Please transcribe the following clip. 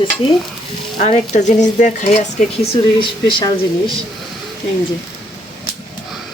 আর একটা জিনিস দেখাই আজকে খিচুড়ির স্পেশাল জিনিস, এই যে।